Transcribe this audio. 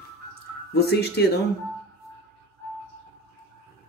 Vocês terão.